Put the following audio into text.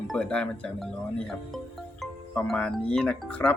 เปิดได้มาจากในล้อนี่ครับ ประมาณนี้นะครับ